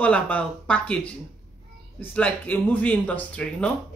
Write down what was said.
All about packaging. It's like a movie industry, you know?